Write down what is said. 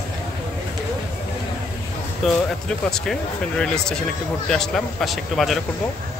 তো এতটুকু আজকে রেলওয়ে স্টেশন একটু ঘুরতে আসলাম, পাশে একটু বাজারও করবো।